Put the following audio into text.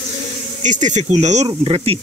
Este fecundador, repito,